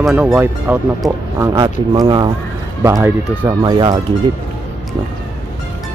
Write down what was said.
Naman, no, wipe out na po ang ating mga bahay dito sa may gilid, no?